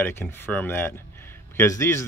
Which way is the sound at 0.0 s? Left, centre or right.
Centre.